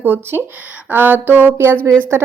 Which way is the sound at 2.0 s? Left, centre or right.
Right.